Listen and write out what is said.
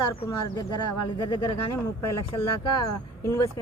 కుమార్ దగ్గర వాళ్ళిద్దరి దగ్గర కానీ 30 లక్షల దాకా ఇన్వెస్ట్మెంట్.